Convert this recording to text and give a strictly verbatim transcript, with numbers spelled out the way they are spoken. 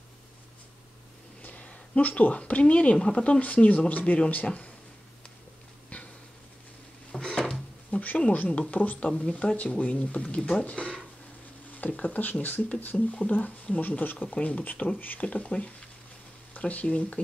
Ну что, примерим, а потом с низом разберемся. Вообще можно бы просто обметать его и не подгибать. Трикотаж не сыпется никуда. Можно даже какой-нибудь строчечкой такой красивенькой.